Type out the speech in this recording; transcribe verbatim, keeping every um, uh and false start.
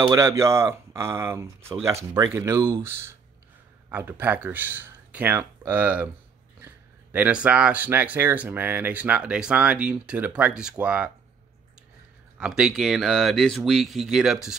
What up, y'all? Um, so we got some breaking news out the Packers camp. Uh, they done signed Snacks Harrison, man. They they signed him to the practice squad. I'm thinking uh, this week he get up to